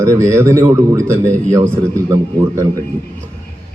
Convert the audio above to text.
വളരെ വേദനയോടുകൂടി തന്നെ ഈ അവസരത്തിൽ നമുക്ക് ഓർക്കാൻ കഴിയും.